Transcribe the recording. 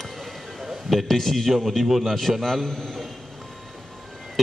Des décisions au niveau national.